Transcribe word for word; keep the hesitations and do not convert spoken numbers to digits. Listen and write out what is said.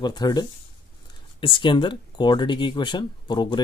Third, इसके अंदर quadratic equation, progression.